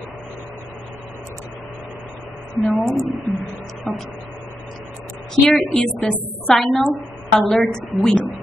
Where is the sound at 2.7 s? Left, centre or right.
Centre.